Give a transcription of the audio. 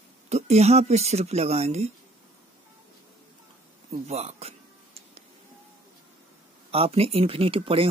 तो यहाँ पे सिर्फ लगाएंगे वॉक। आपने इन्फिनिटिव पढ़े।